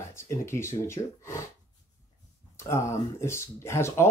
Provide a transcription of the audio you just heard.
In the key signature. This has all